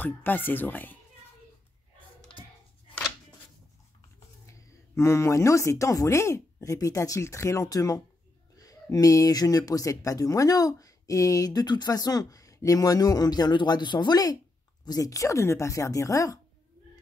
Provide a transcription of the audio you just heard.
Crut pas ses oreilles. Mon moineau s'est envolé, répéta-t-il très lentement. Mais je ne possède pas de moineau, et de toute façon, les moineaux ont bien le droit de s'envoler. Vous êtes sûr de ne pas faire d'erreur?